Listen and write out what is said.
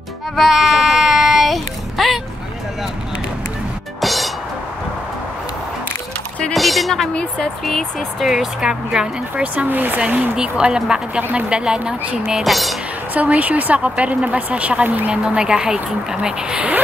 Bye-bye! So, nandito na kami sa Three Sisters Campground and for some reason, hindi ko alam bakit ako nagdala ng tsinelas. So, may shoes ako pero nabasa siya kanina nung nag-hiking kami.